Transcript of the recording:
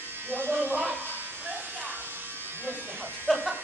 You want to go to what? Bliss Out. Bliss Out.